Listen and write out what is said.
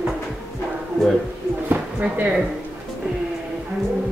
Where? Right there.